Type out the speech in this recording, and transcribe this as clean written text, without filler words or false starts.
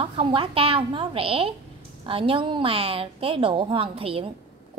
Nó không quá cao, nó rẻ, nhưng mà cái độ hoàn thiện.